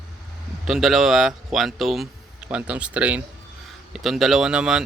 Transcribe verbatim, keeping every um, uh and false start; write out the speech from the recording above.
Itong dalawa, Quantum, Quantum Strain. Itong dalawa naman,